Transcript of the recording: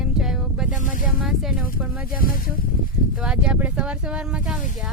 કેમ છો? I hope બધા મજામાં હશે ને હું પણ મજામાં છું. તો આજે આપણે સવાર સવારમાં ક્યાં આવી ગયા?